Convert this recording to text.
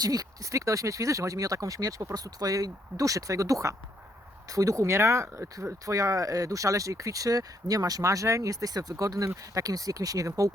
Mi stricte o śmierć fizyczną, chodzi mi o taką śmierć po prostu twojej duszy, twojego ducha. Twój duch umiera, twoja dusza leży i kwiczy, nie masz marzeń, jesteś sobie wygodnym takim jakimś, nie wiem,